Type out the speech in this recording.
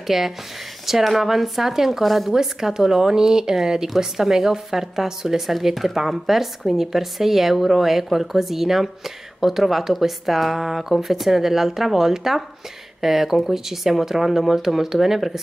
Perché c'erano avanzati ancora due scatoloni di questa mega offerta sulle salviette Pampers, quindi per 6 euro e qualcosina ho trovato questa confezione dell'altra volta, con cui ci stiamo trovando molto molto bene perché